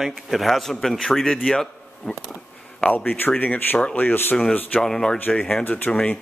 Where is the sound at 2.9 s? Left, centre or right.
Left.